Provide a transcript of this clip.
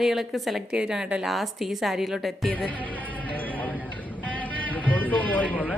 സാരികളൊക്കെ select ചെയ്തിട്ടാണ് കേട്ടോ last ഈ സാരിയിലോട്ട് എത്തിയത്.